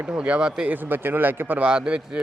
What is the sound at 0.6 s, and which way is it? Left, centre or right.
A man's voice, right.